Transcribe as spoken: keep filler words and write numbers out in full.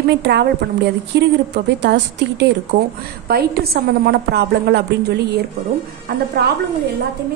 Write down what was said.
Travel பண்ண முடியாது, கிறுகிறுப்பு அப்படியே தலை சுற்றிக்கிட்டே இருக்கும், வயிற்று சம்மந்தமான ப்ராப்ளங்கள் அப்படின்னு சொல்லி ஏற்படும். அந்த ப்ராப்ளங்கள் எல்லாத்தையுமே.